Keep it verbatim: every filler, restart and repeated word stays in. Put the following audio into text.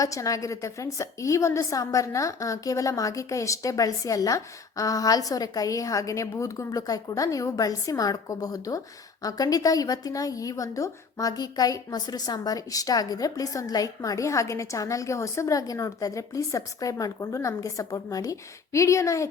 ಚೆನ್ನಾಗಿರುತ್ತೆ ಫ್ರೆಂಡ್ಸ್. ಈ ಒಂದು ಸಾಂಬಾರನ್ನ ಕೇವಲ ಮಾಗಿಕಾಯಿ ಅಷ್ಟೇ ಬಳಸಿ ಅಲ್ಲ, ಹಾಲು ಸೋರೆಕಾಯಿ ಹಾಗೆಯೇ ಬೂದ್ಗುಂಬಳಕಾಯಿ ಕೂಡ ನೀವು ಬಳಸಿ ಮಾಡ್ಕೋಬಹುದು. ಖಂಡಿತ ಇವತ್ತಿನ ಈ ಒಂದು ಮಾಗಿಕಾಯಿ ಮೊಸರು ಸಾಂಬಾರು ಇಷ್ಟ ಆಗಿದ್ರೆ ಪ್ಲೀಸ್ ಒಂದು ಲೈಕ್ ಮಾಡಿ. ಹಾಗೆಯೇ ಚಾನಲ್ಗೆ ಹೊಸಬರಾಗಿ ನೋಡ್ತಾ ಇದ್ರೆ ಪ್ಲೀಸ್ ಸಬ್ಸ್ಕ್ರೈಬ್ ಮಾಡಿಕೊಂಡು ನಮಗೆ ಸಪೋರ್ಟ್ ಮಾಡಿ. ವಿಡಿಯೋನ.